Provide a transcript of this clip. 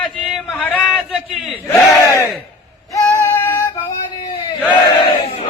शिवाजी महाराज की जय. जय भवानी.